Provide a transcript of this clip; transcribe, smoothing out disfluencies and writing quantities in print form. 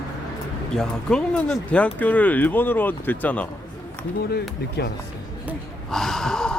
야, 그러면은 대학교를 일본으로 와도 됐잖아. 그거를 늦게 알았어요. 아.